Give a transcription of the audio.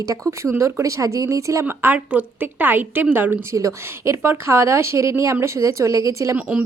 এটা খুব সুন্দর করে সাজিয়ে নিয়েছিলাম আর প্রত্যেকটা আইটেম দারুণ ছিল। এরপর খাওয়া দাওয়া সেরে নিয়ে আমরা সোজা চলে গেছিলাম।